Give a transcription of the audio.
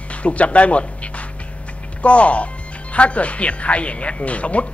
ถูกจับได้หมด ก็ถ้าเกิดเกลียดใครอย่างเงี้ย สมมติ